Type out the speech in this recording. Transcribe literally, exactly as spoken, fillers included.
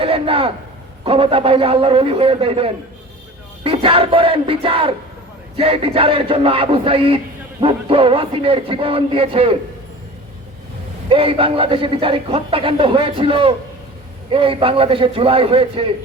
না, ক্ষমতা পাইলে আল্লাহর ওলি হয়ে যাইবেন। বিচার করেন, বিচার। যে বিচারের জন্য আবু সাইদ, মুগ্ধ, ওয়াসিমের জীবন দিয়েছে। এই বাংলাদেশে বিচারিক হত্যাকাণ্ড হয়েছিল, এই বাংলাদেশে জুলাই হয়েছে।